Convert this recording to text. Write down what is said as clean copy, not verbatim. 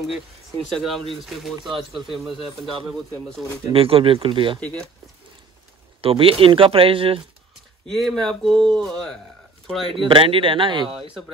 Instagram reels पे बहुत आजकल फेमस है, पंजाब में बहुत फेमस हो रही है। बिल्कुल बिल्कुल भैया। ठीक है, तो भैया इनका प्राइस? ये मैं आपको थोड़ा आइडिया, ब्रांडेड है ना ये? हाँ, ये सब।